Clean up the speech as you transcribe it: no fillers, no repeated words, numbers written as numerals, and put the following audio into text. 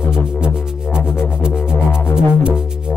(no speech)